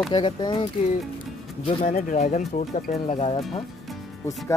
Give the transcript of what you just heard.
क्या कहते हैं कि जो मैंने ड्रैगन फ्रूट का पेड़ लगाया था उसका।